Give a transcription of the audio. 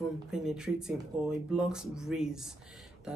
From penetrating, or it blocks rays that